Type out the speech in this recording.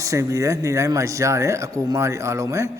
အဆင်ပြေတယ်နေ့တိုင်းမှာရတဲ့အကိုမတွေအားလုံးပဲ။